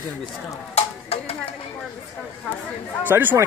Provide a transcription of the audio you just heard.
So I just want to